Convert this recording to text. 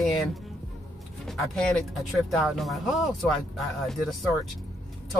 And I panicked, I tripped out, and I'm like, oh, so I did a search.